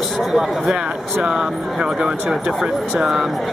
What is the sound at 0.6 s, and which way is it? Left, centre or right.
Speech, centre.